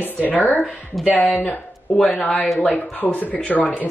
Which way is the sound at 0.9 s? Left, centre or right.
Centre.